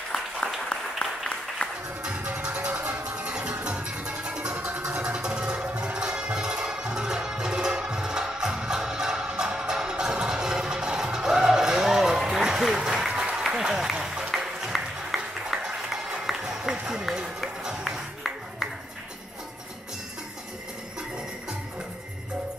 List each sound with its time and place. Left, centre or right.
0.7 s applause: centre
1.6 s music: left
2.0 s music: right
16.8 s run: centre
17.6 s music: centre